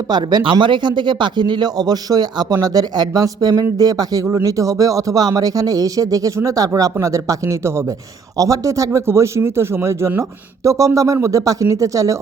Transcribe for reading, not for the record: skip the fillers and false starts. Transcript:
পারবেন। আমার এখান থেকে পাখি নিলে অবশ্যই আপনাদের অ্যাডভান্স পেমেন্ট দিয়ে পাখিগুলো নিতে হবে, অথবা আমার এখানে এসে দেখে শুনে তারপর আপনাদের পাখি নিতে হবে। অফারটি থাকবে খুবই সীমিত সময়ের জন্য। তো কম দামের মধ্যে পাখি নিতে চাইলে।